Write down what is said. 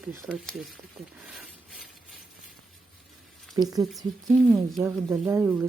Пішла чистити. Після цвітіння я видаляю.